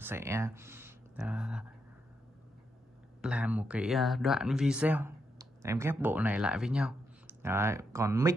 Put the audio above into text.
Sẽ làm một cái đoạn video em ghép bộ này lại với nhau. Đấy, còn mic.